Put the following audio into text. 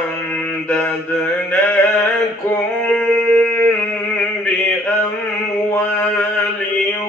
وأمددناكم بأموال.